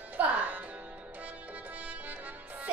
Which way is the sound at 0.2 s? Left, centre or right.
Right.